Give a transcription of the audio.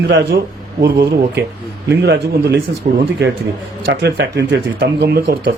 ಲಿಂಗರಾಜು ಊರಿಗೆ ಹೋದ್ರು ಓಕೆ, ಲಿಂಗರಾಜು ಒಂದು ಲೈಸೆನ್ಸ್ ಕೊಡು ಅಂತ ಕೇಳ್ತೀವಿ, ಚಾಕ್ಲೇಟ್ ಫ್ಯಾಕ್ಟ್ರಿ ಅಂತ ಹೇಳ್ತೀವಿ. ತಮ್ಮ ಗಮನಕ್ಕೆ ಅವ್ರು.